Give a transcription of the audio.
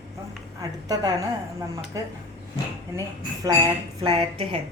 അപ്പം അടുത്തതാണ് നമുക്ക് ഇനി ഫ്ലാറ്റ് ഹെഡ്.